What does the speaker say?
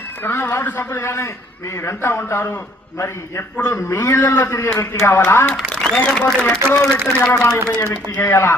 ఇక్కడ వార్డు సభ్యులు కానీ మీ వెంట ఉంటారు. మరి ఎప్పుడు మీ ఇళ్లలో తిరిగే వ్యక్తి కావాలా, లేకపోతే ఎక్కడో వ్యక్తిని కలవడానికి పోయే వ్యక్తి చేయాలా?